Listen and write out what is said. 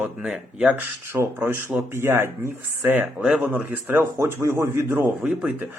Одне, якщо пройшло 5 днів, все, левоноргестрел, хоч ви його відро випийте,